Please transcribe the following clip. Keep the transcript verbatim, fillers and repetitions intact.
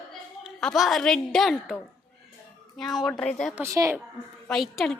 അപ്പോൾ റെഡാണ് കേട്ടോ ഞാൻ ഓർഡർ ചെയ്തത്, പക്ഷേ വൈറ്റാണ്.